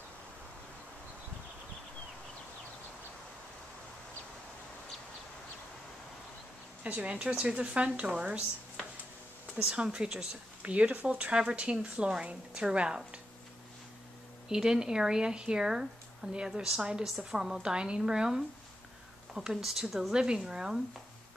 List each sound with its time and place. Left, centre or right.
6.8 s speech: right
9.7 s speech: centre
14.5 s speech: centre